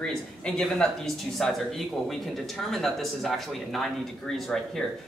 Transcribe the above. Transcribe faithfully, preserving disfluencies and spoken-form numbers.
And given that these two sides are equal, we can determine that this is actually a ninety degrees right here.